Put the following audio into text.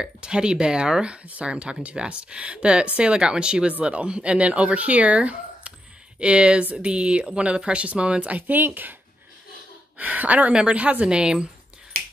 Teddy bear. Sorry, I'm talking too fast. That Selah got when she was little. And then over here is the one of the precious moments. I think, I don't remember. It has a name.